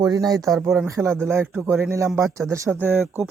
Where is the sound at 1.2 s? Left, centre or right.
Right.